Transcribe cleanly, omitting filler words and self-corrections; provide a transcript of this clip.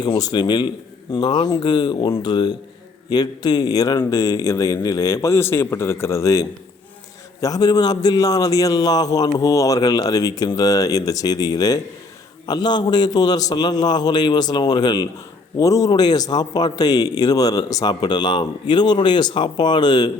முஸ்லிமில் 4182 என்ற எண்ணிலே பதிவு செய்யப்பட்டிருக்கிறது. ஜாபிர் பின் அப்துல்லா ரலியல்லாஹு அன்ஹு அவர்கள் அறிவிக்கின்ற இந்த செய்தியிலே அல்லாஹுடைய தூதர் ஸல்லல்லாஹு அலைஹி வஸல்லம் அவர்கள் ஒருவருடைய சாப்பாட்டை இருவர் சாப்பிடலாம், இருவருடைய சாப்பாடு